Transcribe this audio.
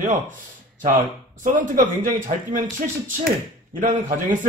자, 서전트가 굉장히 잘 뛰면 77이라는 가정했을